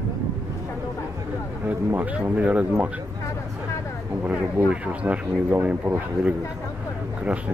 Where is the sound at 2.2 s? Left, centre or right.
Centre.